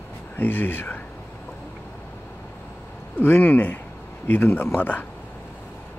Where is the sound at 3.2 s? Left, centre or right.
Left.